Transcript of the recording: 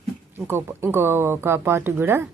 ఇంకొక పార్ట్ కూడా.